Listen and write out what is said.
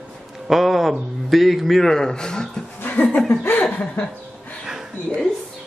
Oh, big mirror. Yes.